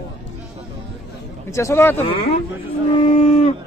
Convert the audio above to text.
Necha so'rayapti?